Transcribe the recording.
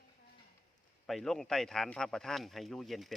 ไปลงใต้ฐานพระประธานให้อยู่เย็นเป็น